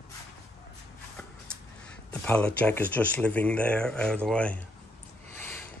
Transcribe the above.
The pallet jack is just living there out of the way.